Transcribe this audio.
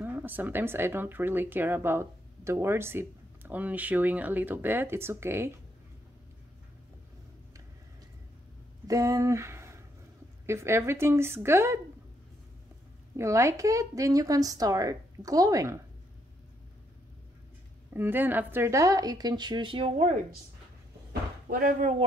Sometimes I don't really care about the words, it only showing a little bit, it's okay. Then if everything's good, you like it, then you can start gluing. And then after that, you can choose your words, whatever